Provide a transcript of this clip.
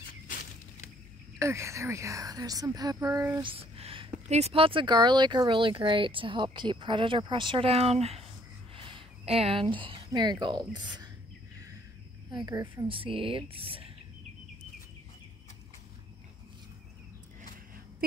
Okay, there we go. There's some peppers. These pots of garlic are really great to help keep predator pressure down. And marigolds. I grew from seeds.